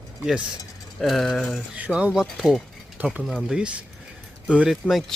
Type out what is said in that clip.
Yes. Şu an Wat Pho tapınağındayız. Öğretmen.